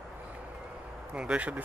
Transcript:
Não deixa de